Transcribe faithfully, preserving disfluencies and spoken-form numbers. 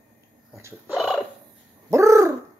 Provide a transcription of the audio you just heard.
Watch it. Brrr.